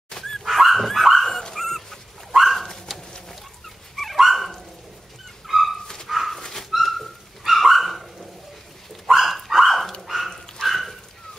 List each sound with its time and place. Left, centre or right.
0.1 s dog: centre
0.4 s dog: centre
2.3 s bird: centre
3.6 s dog: centre
5.5 s dog: centre
9.1 s dog: centre
10.7 s a sound: centre